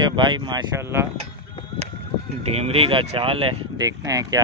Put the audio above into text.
भाई माशाल्लाह ढीमरी का चाल है, देखते हैं क्या।